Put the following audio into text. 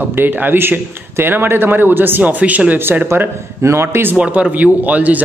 Update આવી છે. તો એના માટે તમારે ઓજસની ઓફિશિયલ વેબસાઇટ પર નોટિસ બોર્ડ પર વ્યૂ ઓલ જે.